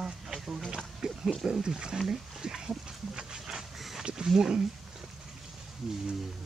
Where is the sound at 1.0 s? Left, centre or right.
Right.